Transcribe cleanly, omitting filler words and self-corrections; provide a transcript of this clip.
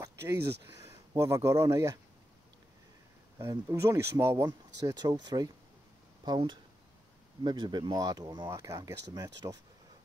Jesus, what have I got on here? It was only a small one, I'd say 2-3 pound. Maybe it's a bit more, I don't know, I can't guesstimate stuff.